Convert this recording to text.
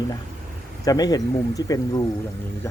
นะ จะไม่เห็นมุมที่เป็นรูอย่างนี้